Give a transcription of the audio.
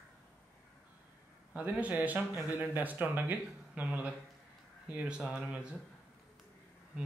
അതിനുശേഷം എന്തെങ്കിലും ഡസ്റ്റ് ഉണ്ടെങ്കിൽ നമ്മളത് ഈ ഒരു സാധനം വെച്ച്.